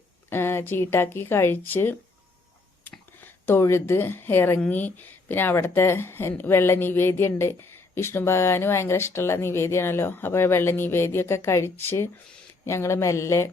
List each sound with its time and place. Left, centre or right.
0.3 s speech: left
3.2 s speech: left